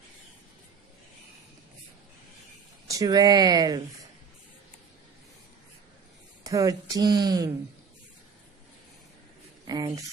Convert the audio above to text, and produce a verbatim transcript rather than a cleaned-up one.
twelve, thirteen and